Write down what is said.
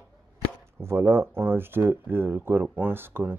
Voilà, on a ajouté le require once.